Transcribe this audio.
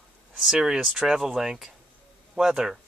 Sirius Travel Link, weather.